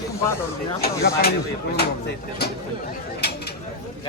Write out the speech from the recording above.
पाहतो मी आता.